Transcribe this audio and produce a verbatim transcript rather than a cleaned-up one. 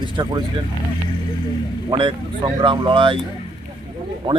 প্রতিষ্ঠা করেছিলেন। অনেক সংগ্রাম, লড়াই, অনেক।